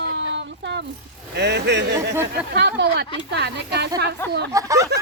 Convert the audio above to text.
องสาม ภาพประวัติศาสตร์ในการสร้างส้วม